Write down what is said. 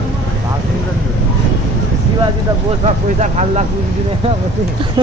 शिवाजी त बोसमा पैसा खाल्ला कुन्दिने।